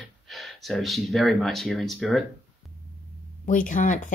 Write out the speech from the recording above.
So she's very much here in spirit. We can't.